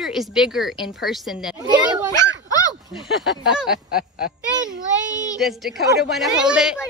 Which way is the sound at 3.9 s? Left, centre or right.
Left.